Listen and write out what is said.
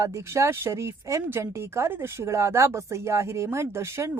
ಅಧ್ಯಕ್ಷ ಶರೀಫ್ ಎಂ, ಜಂಟಿ ಕಾರ್ಯದರ್ಶಿಗಳಾದ ಬಸಯ್ಯ ಹಿರೇಮಠ್, ದರ್ಶನ್.